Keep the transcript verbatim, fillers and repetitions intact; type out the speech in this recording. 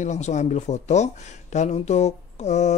Langsung ambil foto. Dan untuk eh,